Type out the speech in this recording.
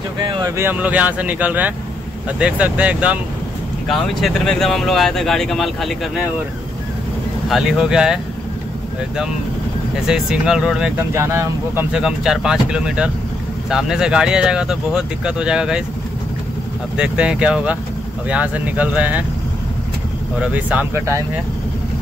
चुके हैं और अभी हम लोग यहाँ से निकल रहे हैं और देख सकते हैं एकदम गाँवी क्षेत्र में एकदम हम लोग आए थे गाड़ी का माल खाली करने और खाली हो गया है। एकदम ऐसे ही सिंगल रोड में एकदम जाना है हमको कम से कम 4-5 किलोमीटर। सामने से गाड़ी आ जाएगा तो बहुत दिक्कत हो जाएगा गाइस। अब देखते हैं क्या होगा। अब यहाँ से निकल रहे हैं और अभी शाम का टाइम है।